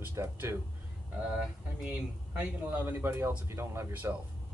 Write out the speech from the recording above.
Step two. I mean, how are you going to love anybody else if you don't love yourself?